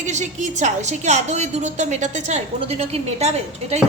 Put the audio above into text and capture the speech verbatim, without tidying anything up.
সে কি চায়? সে কি আদৌ এই দূরত্ব মেটাতে চায়? কোনোদিনও কি মেটাবে? এটাই।